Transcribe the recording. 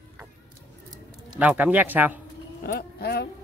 Đâu cảm giác sao? Đó, thấy không?